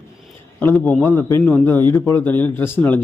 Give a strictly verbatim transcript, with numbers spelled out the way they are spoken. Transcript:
நடந்து போகும்போது அந்த பெண் வந்து இடுப்பளவு தண்ணியில் ட்ரெஸ் நனைஞ்சு.